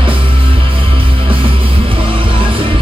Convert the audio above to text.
(no speech)